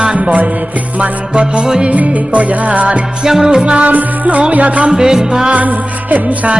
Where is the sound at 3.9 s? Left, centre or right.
Right.